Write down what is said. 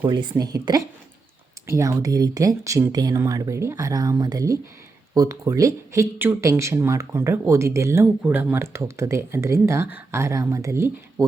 ಸ್ನೇಹಿತರೆ, ಯಾವುದೇ ರೀತಿಯ ಚಿಂತೆಯನ್ನು ಮಾಡಬೇಡಿ, ಆರಾಮದಲ್ಲಿ ಓದ್ಕೊಳ್ಳಿ. ಹೆಚ್ಚು ಟೆನ್ಷನ್ ಮಾಡಿಕೊಂಡ್ರೆ ಓದಿದ್ದೆಲ್ಲವೂ ಕೂಡ ಮರ್ತು ಹೋಗ್ತದೆ. ಅದರಿಂದ ಆರಾಮದಲ್ಲಿ.